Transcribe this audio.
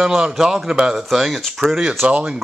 Done a lot of talking about that thing. It's pretty. It's all in